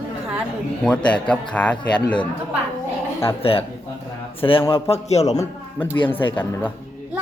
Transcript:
ขาหลุด หัวแตกกับขาแขนเลิน ก็ปากแตก ตาแตก แสดงว่าพอเกี่ยวแล้วมันเวียงใส่กันแม่นบ่?